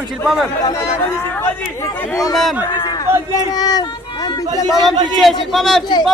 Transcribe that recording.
Shilpa ma'am, Shilpa ma'am, Shilpa ma'am पीछे, Shilpa ma'am, Shilpa.